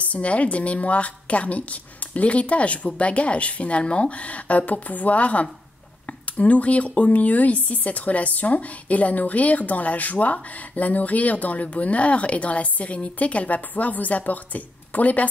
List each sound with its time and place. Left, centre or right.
0.0 s speech: left